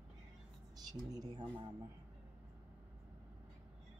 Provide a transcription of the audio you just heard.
She needed her mama.